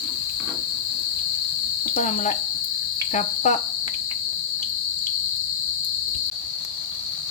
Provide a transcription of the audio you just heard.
അപ്പോൾ നമ്മളെ കപ്പ.